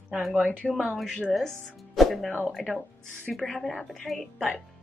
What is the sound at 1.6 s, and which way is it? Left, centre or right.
Music, centre.